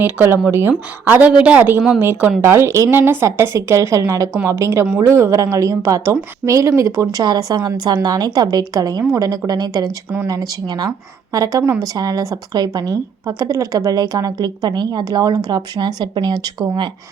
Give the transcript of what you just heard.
மேற்கொள்ள முடியும், அதை விட அதிகமாக மேற்கொண்டால் என்னென்ன சட்ட சிக்கல்கள் நடக்கும் அப்படிங்கிற முழு விவரங்களையும் பார்த்தோம். மேலும் இது போன்ற அரசாங்கம் சார்ந்த அனைத்து அப்டேட்களையும் உடனுக்குடனே தெரிஞ்சுக்கணும்னு நினச்சிங்கன்னா மறக்காம நம்ம சேனலை சப்ஸ்கிரைப் பண்ணி பக்கத்தில் இருக்க பெல் ஐக்கானை கிளிக் பண்ணி அதில் ஆளுங்கிற ஆப்ஷனை செட் பண்ணி வச்சுக்கோங்க.